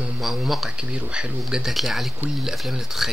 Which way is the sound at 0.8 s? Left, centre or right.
Centre.